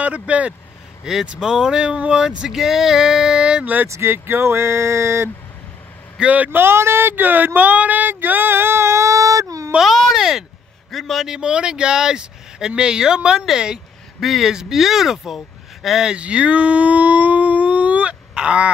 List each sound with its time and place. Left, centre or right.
0.0 s speech: right
1.0 s speech: centre
3.8 s speech: right
6.1 s speech: right
6.6 s female singing: right
9.8 s baby cry: centre
10.9 s speech: centre
16.1 s speech: centre